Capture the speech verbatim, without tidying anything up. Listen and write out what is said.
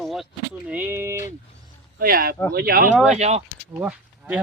વસ્તુ નહીં. કઈ આ ભુવાજી આવો, ભુવાજી આવો. વાહ.